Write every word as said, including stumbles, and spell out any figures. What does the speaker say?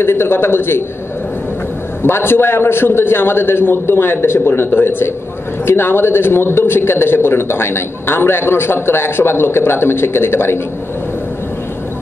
নেতৃত্বের কথা বলছি। বাচ্চু ভাই, আমরা শুনতেছি আমাদের দেশ মধ্যম আয়ের দেশে পরিণত হয়েছে, কিন্তু আমাদের দেশ মধ্যম শিক্ষার দেশে পরিণত হয় নাই। আমরা এখনো শতকরা একশো ভাগ লোককে প্রাথমিক শিক্ষা দিতে পারিনি।